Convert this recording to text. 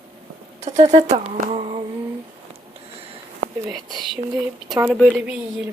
Ta ta ta tam. Evet, şimdi bir tane böyle bir yiyelim.